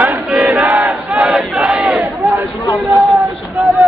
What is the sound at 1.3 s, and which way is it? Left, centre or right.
Battle cry, centre.